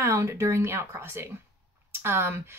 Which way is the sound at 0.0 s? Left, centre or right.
Right.